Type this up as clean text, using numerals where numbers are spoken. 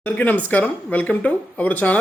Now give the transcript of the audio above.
అందరికీ నమస్కారం. Welcome to our channel.